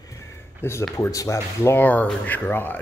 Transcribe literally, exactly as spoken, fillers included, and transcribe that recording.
This is a poured slab, large garage.